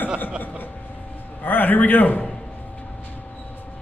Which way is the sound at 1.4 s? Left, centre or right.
Left.